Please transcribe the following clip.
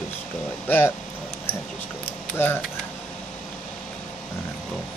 Go like that, hinges go like that, and then we'll